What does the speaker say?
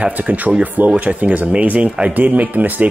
Have to control your flow, which I think is amazing. I did make the mistake.